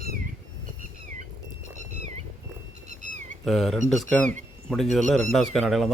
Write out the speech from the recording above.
இந்த 2 ஸ்கேன் முடிஞ்சதில் ரெண்டாவது ஸ்கேன் அடையாளம்.